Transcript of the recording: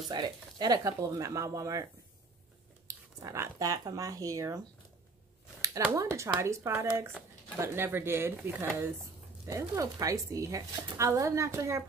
Excited. They had a couple of them at my Walmart. So I got that for my hair. And I wanted to try these products, but never did because they're a little pricey. I love natural hair.